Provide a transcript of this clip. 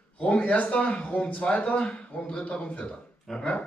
Rum erster, Rum zweiter, Rum dritter, Rum vierter. Ja. Ja?